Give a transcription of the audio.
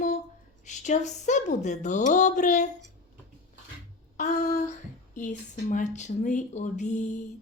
Що все буде добре. Ах, і смачний обід.